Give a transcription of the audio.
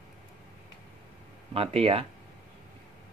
Mati ya.